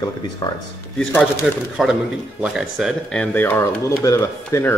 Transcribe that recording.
A look at these cards. These cards are printed from Cartamundi, like I said, and they are a little bit of a thinner